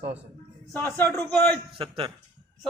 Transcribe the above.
66 रुपये. 70.